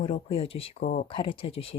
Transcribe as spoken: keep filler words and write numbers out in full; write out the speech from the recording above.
보여주시고 가르쳐 주신.